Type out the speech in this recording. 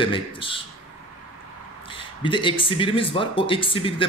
demektir. Bir de eksi 1'imiz var. O eksi 1 de